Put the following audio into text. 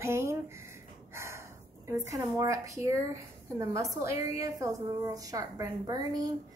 Pain, it was kind of more up here in the muscle area, feels a little sharp and burning.